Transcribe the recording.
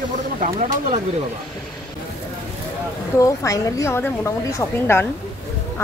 গামলাটাও তো লাগবে রে বাবা। তো ফাইনালি আমাদের মোটামুটি শপিং ডান।